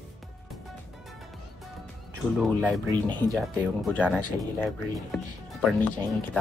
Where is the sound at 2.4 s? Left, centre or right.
Centre.